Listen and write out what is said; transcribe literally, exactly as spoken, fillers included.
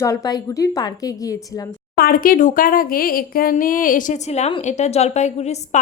জলপাইগুড়ির পার্কে গিয়েছিলাম। পার্কে ঢোকার আগে এখানে এসেছিলাম, এটা জলপাইগুড়ির।